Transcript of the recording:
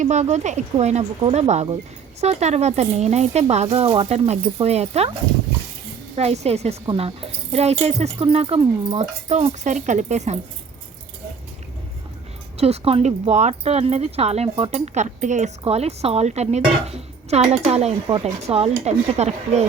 బాగోదు, ఎక్కువైనా కూడా బాగోదు. సో తర్వాత నేనైతే బాగా వాటర్ మగ్గిపోయాక రైస్ వేసేసుకున్నాను. రైస్ వేసేసుకున్నాక మొత్తం ఒకసారి కలిపేసాను. చూసుకోండి, వాటర్ అనేది చాలా ఇంపార్టెంట్, కరెక్ట్గా వేసుకోవాలి. సాల్ట్ అనేది చాలా చాలా ఇంపార్టెంట్. సాల్ట్ ఎంత కరెక్ట్గా.